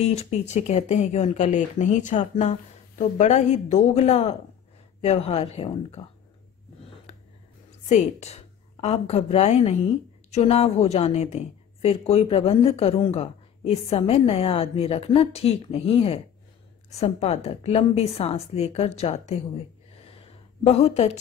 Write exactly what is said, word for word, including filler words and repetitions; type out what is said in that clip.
पीठ पीछे कहते हैं कि उनका लेख नहीं छापना, तो बड़ा ही दोगला व्यवहार है उनका। सेठ, आप घबराए नहीं, चुनाव हो जाने दें, फिर कोई प्रबंध करूंगा। इस समय नया आदमी रखना ठीक नहीं है। संपादक लंबी सांस लेकर जाते हुए, बहुत अच्छा।